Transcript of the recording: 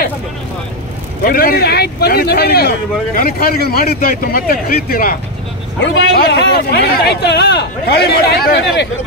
ಘನಕಾರ್ಯಗಳು ಮಾಡಿದ್ದಾಯ್ತು, ಮತ್ತೆ ಕರೀತೀರಾ? ಖಾಲಿ ಮಾಡ್ಬಿಟ್ಟೆ.